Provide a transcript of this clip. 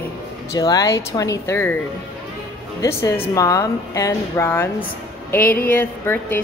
July 23rd. This is Mom and Ron's 80th birthday.